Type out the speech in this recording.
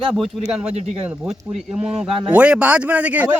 ভোজপুরি গান বাজে ঠিক আছে, ভোজপুরি এমনও গান ওই বাজবে না দেখে।